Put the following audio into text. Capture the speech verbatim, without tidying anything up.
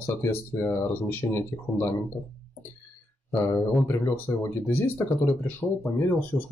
Соответствие размещения этих фундаментов. Он привлек своего геодезиста, который пришел, померил все,